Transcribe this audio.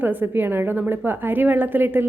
റെസിപ്പിയാണ് കേട്ടോ. നമ്മളിപ്പോൾ അരി വെള്ളത്തിലിട്ട്.